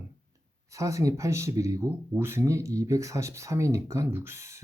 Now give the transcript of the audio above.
4승이 81이고 5승이 243이니까 6승.